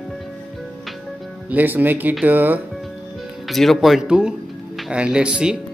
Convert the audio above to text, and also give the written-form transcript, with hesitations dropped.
Let's make it 0.2 and let's see.